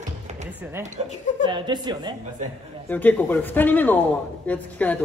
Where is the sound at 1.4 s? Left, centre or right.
Centre.